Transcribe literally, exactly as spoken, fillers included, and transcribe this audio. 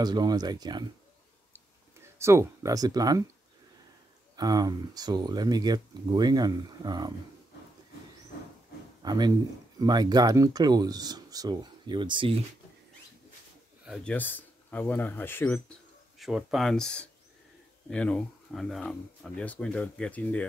As long as I can. So that's the plan. Um, so let me get going, and um, I'm in my garden clothes. So you would see I just have on a, a shirt, short pants, you know, and um, I'm just going to get in there.